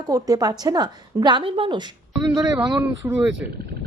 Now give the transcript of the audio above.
করতে পারছে না গ্রামের মানুষ। কতদিন ধরে এই ভাঙন শুরু হয়েছে?